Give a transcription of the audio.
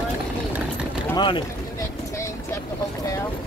Bomani. Do that change at the hotel.